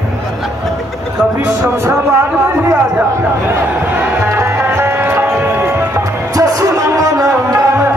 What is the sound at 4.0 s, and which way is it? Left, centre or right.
Music, right.